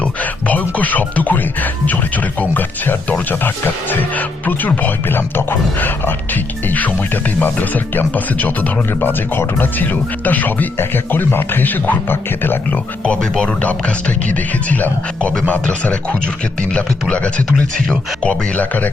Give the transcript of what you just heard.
ভয়ঙ্কর শব্দ করে জোরে জোরে গঙ্গাচ্ছে আর দরজা ধাক্কাচ্ছে। প্রচুর ভয় পেলাম তখন। আর ঠিক এই সময়টাতেই মাদ্রাসার ক্যাম্পাসে যত ধরনের বাজে ঘটনা ছিল তা সবই এক এক করে মাথায় এসে ঘুরপাক খেতে লাগলো। কবে বড় ডাব গাছটায় কি দেখেছিলাম, কবে মাদ্রাসার এক হুজুরকে তিন লাফে তুলা গাছে তুলেছিল, কবে এলাকার এক